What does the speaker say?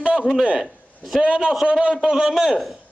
Υπάρχουν σε ένα σωρό υποδομές.